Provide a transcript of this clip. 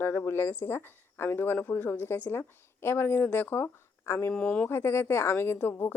ভুলে গেছি গা, আমি দোকানে পুরি সবজি খাইছিলাম। এবার কিন্তু দেখো আমি মোমো খাইতে খাইতে আমি কিন্তু বুকে।